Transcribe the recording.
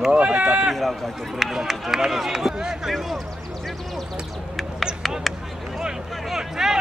Aj tá prihrávka, aj to prebratie, to je radosť.